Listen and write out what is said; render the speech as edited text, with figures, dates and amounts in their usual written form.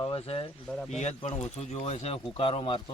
આવે છે. પિયત પણ ઓછું જોવે છે, હુકારો મારતો.